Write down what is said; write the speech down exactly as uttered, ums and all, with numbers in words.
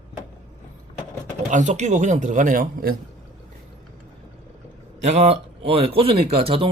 어, 안 섞이고 그냥 들어가네요. 예. 얘가 어, 예, 꽂으니까 자동.